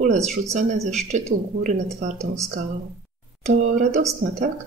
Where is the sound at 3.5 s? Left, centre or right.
Right.